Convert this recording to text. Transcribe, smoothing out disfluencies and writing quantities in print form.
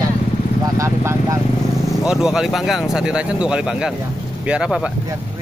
Dua kali panggang. Oh, dua kali panggang. Sate taichan dua kali panggang. Iya. Biar apa, Pak? Biar.